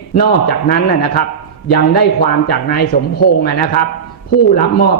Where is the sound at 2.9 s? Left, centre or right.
Left.